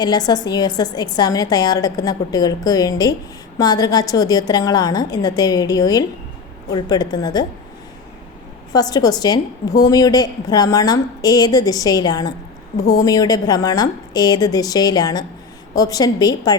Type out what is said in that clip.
LSS USS എക്സാമിന് തയ്യാറെടുക്കുന്ന കുട്ടികൾക്ക് വേണ്ടി മാതൃകാ ചോദ്യോത്തരങ്ങളാണ് ഇന്നത്തെ വീഡിയോയിൽ ഉൾപ്പെടുത്തുന്നത്. ഫസ്റ്റ് ക്വസ്റ്റ്യൻ, ഭൂമിയുടെ ഭ്രമണം ഏത് ദിശയിലാണ്? ഭൂമിയുടെ ഭ്രമണം ഏത് ദിശയിലാണ്? Option B.